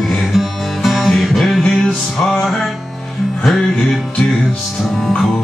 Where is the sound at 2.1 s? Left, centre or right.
Centre.